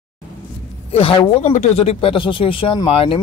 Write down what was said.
Hi, welcome back to Exotic Pet Association. My name